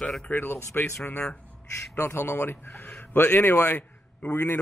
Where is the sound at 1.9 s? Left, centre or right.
Left.